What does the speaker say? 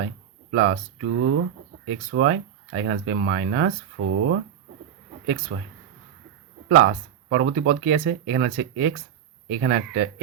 Plus 2xy, আর এখানে আসবে -4xy plus পরবর্তী পদ কী আছে? এখানে আছে এক্স, এখানে একটা।